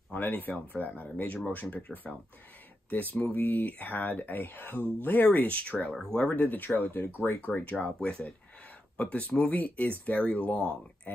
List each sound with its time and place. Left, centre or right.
0.1 s speech: left
7.8 s speech: centre